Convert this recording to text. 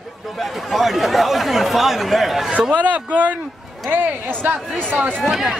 Go back and party. I was doing fine in there. So what up, Gordon? Hey, it's not three songs, one.